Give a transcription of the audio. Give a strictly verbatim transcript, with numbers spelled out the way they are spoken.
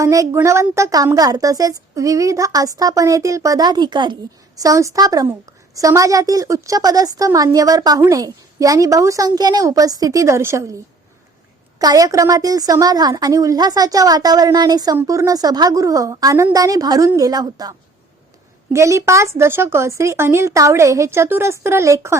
अनेक गुणवंत कामगार तसेच विविध आस्थापनेतील पदाधिकारी, संस्था प्रमुख, समाजातील उच्चपदस्थ मान्यवर पाहुणे यांनी बहुसंख्येने उपस्थिती दर्शवली. कार्यक्रमातील समाधान आणि उल्हासाच्या वातावरणाने संपूर्ण सभागृह आनंदाने भारून गेला होता. गेली पाच दशकं श्री अनिल तावडे हे चतुरस्त्र लेखन.